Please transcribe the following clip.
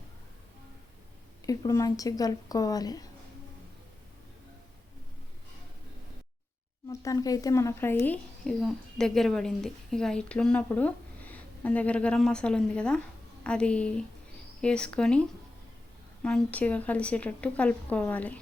ఇప్పుడు మంచిగా కలుపుకోవాలి. మొత్తానికైతే మన ఫ్రై ఇక దగ్గర పడింది. ఇక ఇట్లున్నప్పుడు మన దగ్గర గరం మసాలా ఉంది కదా, అది వేసుకొని మంచిగా కలిసేటట్టు కలుపుకోవాలి.